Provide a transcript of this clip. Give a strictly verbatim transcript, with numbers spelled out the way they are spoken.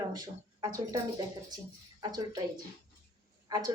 অংশ। আঁচলটা আমি দেখাচ্ছি, আঁচলটা এই যে আঁচল।